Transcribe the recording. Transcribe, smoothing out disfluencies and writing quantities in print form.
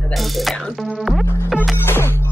And then go down.